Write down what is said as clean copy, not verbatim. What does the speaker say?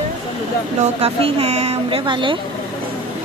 लोग काफ़ी हैं उम्रे वाले।